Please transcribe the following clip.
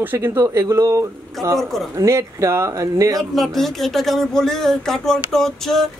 অংশে কিন্তু এগুলো নেট না, ঠিক এটাকে আমি বলি, এই কাটওয়ার্কটা হচ্ছে।